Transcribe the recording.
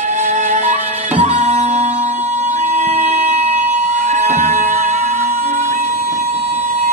(no speech)